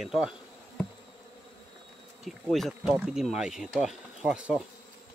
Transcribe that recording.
Gente, ó. Que coisa top demais, gente, ó. Ó só.